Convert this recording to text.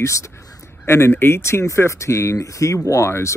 And in 1815, he was